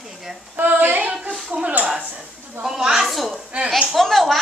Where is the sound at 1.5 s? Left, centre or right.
Right.